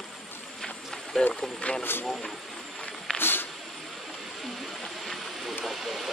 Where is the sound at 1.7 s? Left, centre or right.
Left.